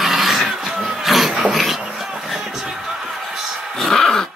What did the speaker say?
Superb! Fitting perhaps.